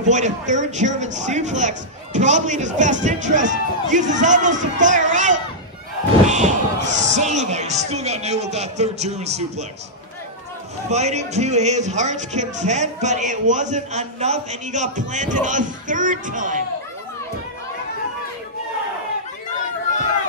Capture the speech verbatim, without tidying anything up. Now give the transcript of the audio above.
Avoid a third German suplex, probably in his best interest. Uses elbows to fire out. Oh, son of a, he still got nailed with that third German suplex. Fighting to his heart's content, but it wasn't enough, and he got planted a third time.